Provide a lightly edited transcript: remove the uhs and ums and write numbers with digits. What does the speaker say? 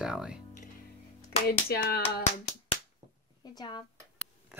Alley. Good job. Good job.